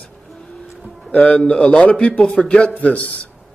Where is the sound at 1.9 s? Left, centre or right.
Centre.